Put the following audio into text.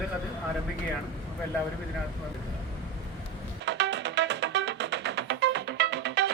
അത് ആരംഭിക്കുകയാണ്. അപ്പോൾ എല്ലാവരും ഇതിനകത്ത് വന്നിട്ടുക.